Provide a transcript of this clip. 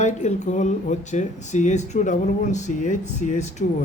Alcohol হচ্ছে CH2 double bond CH CH2।